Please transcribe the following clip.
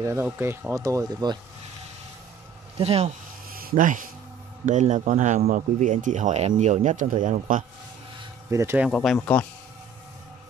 Rất là ok, có ô tô thì tuyệt vời. Tiếp theo đây là con hàng mà quý vị anh chị hỏi em nhiều nhất trong thời gian vừa qua. Vì đợt trước em có quay một con.